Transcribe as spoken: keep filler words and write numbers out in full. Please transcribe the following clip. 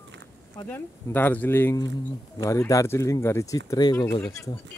दार्जिलिङ घरि दार्जिलिङ घरि चित्रै गएको जस्तो।